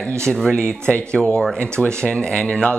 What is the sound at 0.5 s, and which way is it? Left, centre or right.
Speech, centre.